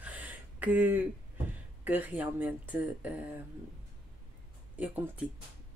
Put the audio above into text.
Que realmente eu cometi.